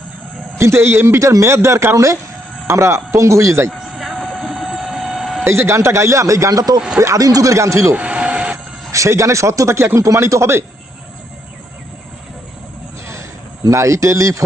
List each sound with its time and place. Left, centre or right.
0.6 s a man's voice: right
4.7 s vehicle: centre
5.1 s a sound: centre
5.5 s a man's voice: right
7.9 s a sound: right
8.9 s a man's voice: right
13.7 s a man's voice: right